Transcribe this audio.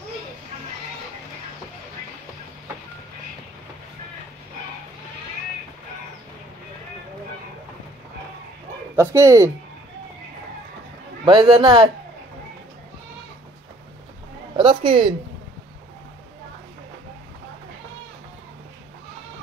তাসকিন বাইরে যায় না, তাসকিন।